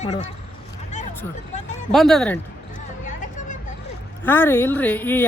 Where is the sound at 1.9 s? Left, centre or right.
Centre.